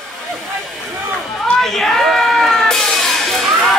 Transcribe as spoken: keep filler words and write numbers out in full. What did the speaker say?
Oh, yeah!